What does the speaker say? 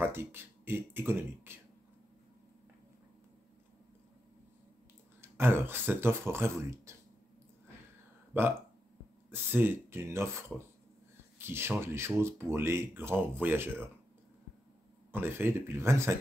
Pratique et économique. Alors, cette offre Revolut, c'est une offre qui change les choses pour les grands voyageurs. En effet, depuis le 25